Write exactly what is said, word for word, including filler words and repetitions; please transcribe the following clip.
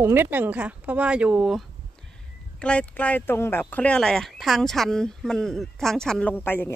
งนิดหนึ่งค่ะ เพราะว่าอยู่ ใกล้ใกล้ตรงแบบเขาเรียกอะไรอะทางชันมันทางชันลงไปอย่างเงี้ย